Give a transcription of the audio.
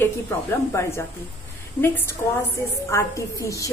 की प्रॉब्लम बढ़ जाती है। Next cause is artificial.